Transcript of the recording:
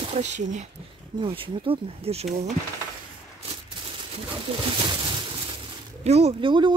Прощения. Не очень удобно. Держи, Лола. Лилу, Лилу, Лилу.